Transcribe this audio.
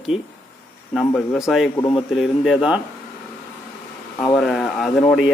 நம்ம விவசாய குடும்பத்திலிருந்தே தான் அவரை அதனுடைய.